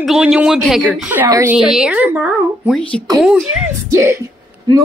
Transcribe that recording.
Golden Woodpecker. Are you here? Tomorrow. Where's he going? Tuesday.